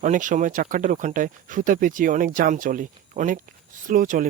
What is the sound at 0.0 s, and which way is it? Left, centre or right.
Speech, right.